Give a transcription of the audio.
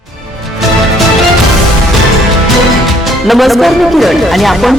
नमस्कार, मी किरण आणि आपण.